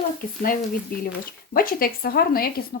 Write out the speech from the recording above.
Кисневий відбілювач. Бачите, як все гарно, якісно.